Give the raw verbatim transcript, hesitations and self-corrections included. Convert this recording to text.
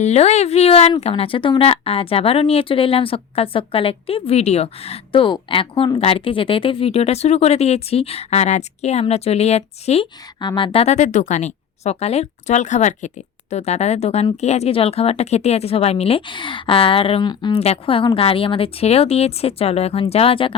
Hello everyone, কেমন আছো তোমরা? আজ আবারও নিয়ে চলে এলাম সকাল সকাল একটি ভিডিও। তো এখন গাড়িতে যেতে যেতে ভিডিওটা শুরু করে দিয়েছি। আর আজকে আমরা চলে যাচ্ছি আমার দাদাদের দোকানে সকালের জলখাবার খেতে। তো দাদাদের দোকানকে আজকে জলখাবারটা খেতে আছে সবাই মিলে। আর দেখো এখন গাড়ি আমাদের ছেড়েও দিয়েছে, চলো এখন যাওয়া যাক।